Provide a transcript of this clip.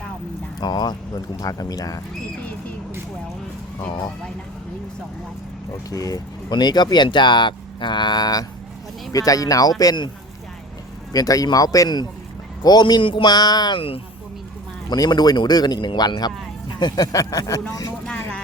9 มีนา อ๋อเดือนกุมภากับมีนา ที่คุณครูแอลติดต่อไว้นะเหลืออยู่2 วัน โอเค วันนี้ก็เปลี่ยนจาก วันนี้ เปลี่ยนจากอีเหนาเป็น เปลี่ยนจากอีเหมาเป็นโกมินกุมาร โกมินกุมาร วันนี้มาดูไอ้หนูดื้อกันอีกหนึ่งวันครับ ใช่ใช่ดูน้องโนะน่ารัก